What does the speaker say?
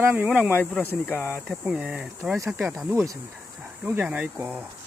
바람이 워낙 많이 불었으니까 태풍에 도라지 삭대가 다 누워 있습니다. 자, 여기 하나 있고.